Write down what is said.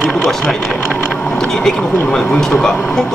いうことはしないで、本当に駅のホームの前の分岐とか、本当。